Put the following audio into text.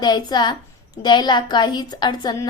द्यायला काहीच अडचण.